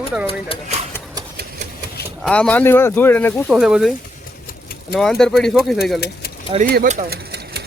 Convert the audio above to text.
ઉતારવા માંડ્યા. આ માંડી ધૂળ અને કૂસો છે બધું અને અંદર પડી સોખી સાયકલ. અને એ બતાવો.